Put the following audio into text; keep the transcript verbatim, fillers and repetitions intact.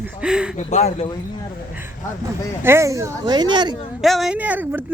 ಏ ವೈನಿ ಯಾರಿಗೆ, ಏ ವೈನಿ ಯಾರಿಗೆ ಬಿಡ್ತೀನಿ.